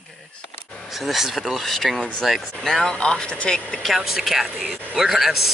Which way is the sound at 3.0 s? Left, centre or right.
Left.